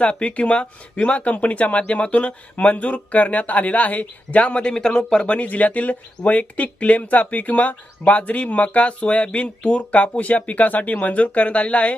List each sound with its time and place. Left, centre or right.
0.0 s speech: left
5.2 s speech: left